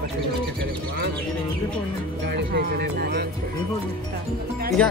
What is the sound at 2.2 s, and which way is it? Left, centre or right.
Speech, right.